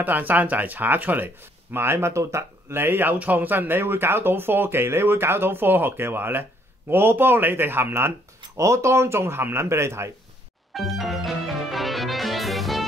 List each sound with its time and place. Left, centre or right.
0.0 s speech: right
8.5 s speech: right
10.7 s music: centre